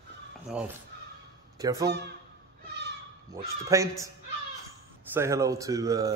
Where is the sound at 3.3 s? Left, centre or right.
Centre.